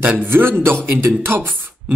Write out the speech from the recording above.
Dann würden doch in den Topf